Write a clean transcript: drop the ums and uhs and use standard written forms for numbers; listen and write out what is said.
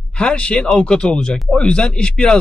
Her şeyin avukatı olacak. O yüzden iş biraz